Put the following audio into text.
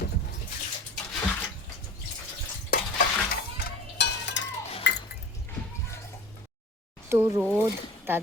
তো রোদ তার।